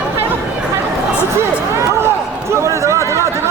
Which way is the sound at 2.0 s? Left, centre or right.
Right.